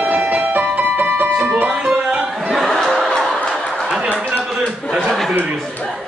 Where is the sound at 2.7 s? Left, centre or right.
Centre.